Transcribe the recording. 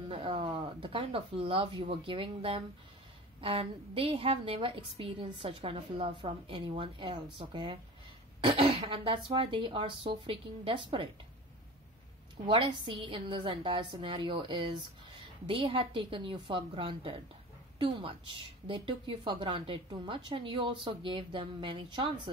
The kind of love you were giving them, and they have never experienced such kind of love from anyone else, okay? And that's why they are so freaking desperate. What I see in this entire scenario is they had taken you for granted too much. They took you for granted too much, and you also gave them many chances.